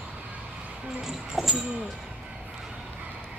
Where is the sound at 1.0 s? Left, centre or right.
Centre.